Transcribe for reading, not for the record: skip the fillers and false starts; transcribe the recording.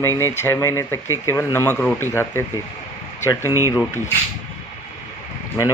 महीने 6 महीने तक के केवल नमक रोटी खाते थे, चटनी रोटी। मैंने।